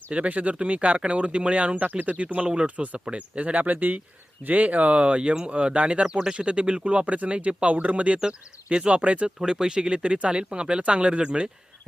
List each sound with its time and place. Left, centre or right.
0.1 s speech: right
1.8 s speech: right
2.2 s speech: right
3.0 s speech: right
4.4 s speech: right
8.3 s speech: right
8.9 s speech: right
9.4 s speech: right